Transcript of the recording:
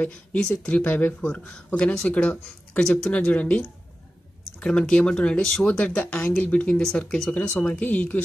Is 3 pi by 4, ఓకేనా? So ఇక్కడ చెప్తున్నారు చూడండి, ఇక్కడ మనకి ఏమంటున్నారంటే show that the angle between the circles, ఓకేనా? సో మనకి ఈక్వేషన్.